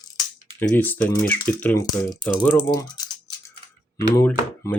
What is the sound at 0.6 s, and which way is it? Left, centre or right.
Speech, centre.